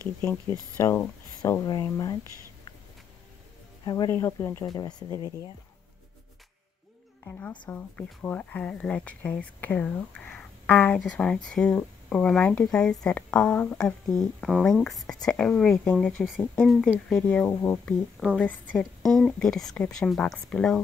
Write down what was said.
You so, so very much. I really hope you enjoy the rest of the video. And also, before I let you guys go, I just wanted to remind you guys that all of the links to everything that you see in the video will be listed in the description box below.